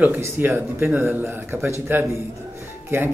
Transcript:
Che dipenda dalla capacità che anche